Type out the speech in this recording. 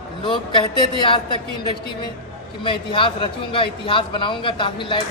लोग कहते थे आज तक की इंडस्ट्री में कि मैं इतिहास रचूंगा, इतिहास बनाऊंगा। ताजमी लाइव।